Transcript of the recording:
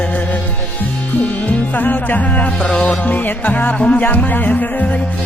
คุณสาวจ้าโปรดเมตตาผมยังไม่เคย